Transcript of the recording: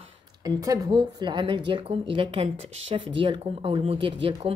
انتبهوا في العمل ديالكم، الا كانت الشاف ديالكم او المدير ديالكم.